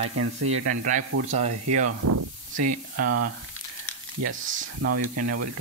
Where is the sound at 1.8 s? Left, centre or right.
Right.